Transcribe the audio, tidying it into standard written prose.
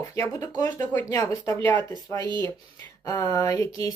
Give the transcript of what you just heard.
Я буду кожного дня виставляти свої якісь.